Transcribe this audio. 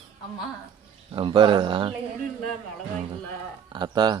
அம்மா. பாரு. அத்தா.